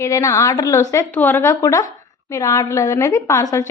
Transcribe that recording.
ఏదైనా ఆర్డర్లు వస్తే త్వరగా కూడా మీరు ఆర్డర్లు అనేది పార్సల్.